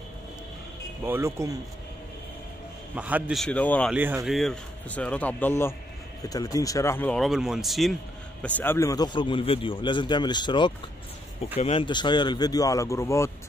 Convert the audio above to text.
بقول لكم محدش يدور عليها غير في سيارات عبد الله في 30 شارع أحمد عرابي المهندسين. بس قبل ما تخرج من الفيديو لازم تعمل اشتراك، وكمان تشير الفيديو على جروبات.